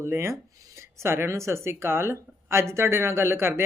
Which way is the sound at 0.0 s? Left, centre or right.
Right.